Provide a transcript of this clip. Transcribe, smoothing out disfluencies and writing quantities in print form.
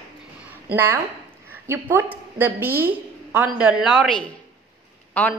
Now, you put the bee on the lorry. On.